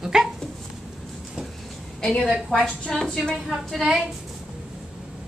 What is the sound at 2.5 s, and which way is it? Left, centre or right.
Speech, left.